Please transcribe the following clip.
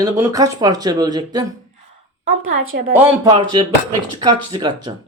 Şimdi bunu kaç parçaya bölecektin? 10 parçaya böl. 10 parçaya bölmek için kaç çizik atacaksın?